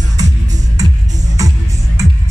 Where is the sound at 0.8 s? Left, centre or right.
Centre.